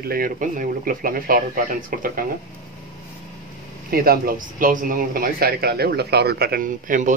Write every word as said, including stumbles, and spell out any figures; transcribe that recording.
இருக்கும். இந்த மாதிரி உள்ளுக்குள்ள ஃபுல்லாமே ஃப்ளாரல் பேட்டர்ன்ஸ் கொடுத்துருக்காங்க. இதுதான் ப்ளவுஸ். ப்ளவுஸ் வந்து உங்களுக்கு இந்த மாதிரி சாரி கலர்லேயே உள்ள ஃப்ளாரல் பேட்டர்ன் எம்போஸ்.